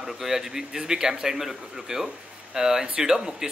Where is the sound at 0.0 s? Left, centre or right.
Centre.